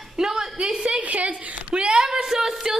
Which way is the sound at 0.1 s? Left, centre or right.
Centre.